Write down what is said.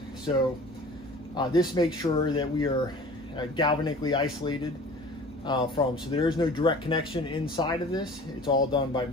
So this makes sure that we are galvanically isolated from, so there is no direct connection inside of this. It's all done by